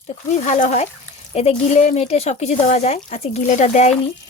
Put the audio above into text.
তো খুবই ভালো হয়। এতে গিলে মেটে সব কিছু দেওয়া যায়। আজকে গিলেটা দেয়নি।